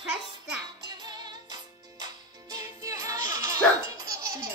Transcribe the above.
Press that.